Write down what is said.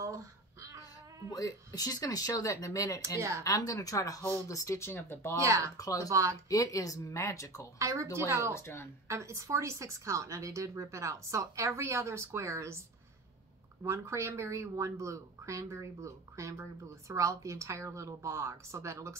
She's going to show that in a minute, and I'm going to try to hold the stitching of the bog up close. The bog. It is magical. I ripped it out. It was done. It's 46 count, and I did rip it out. So every other square is one cranberry, one blue, cranberry, blue, cranberry, blue throughout the entire little bog, so that it looks